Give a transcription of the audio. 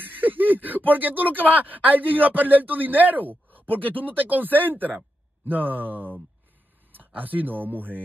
Porque tú lo que vas al gym a perder tu dinero. Porque tú no te concentras. No. Así no, mujer.